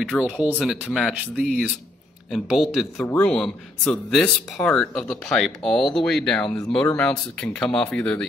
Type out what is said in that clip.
We drilled holes in it to match these and bolted through them. So this part of the pipe all the way down, the motor mounts can come off either the